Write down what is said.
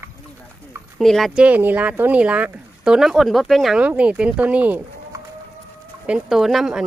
นี่ละเจ้ นี่ละ ตัวนี้ละ ตัวน้ำอ้นบ่เป็นหยัง นี่เป็นตัวนี้ เป็นตัวน้ำอัน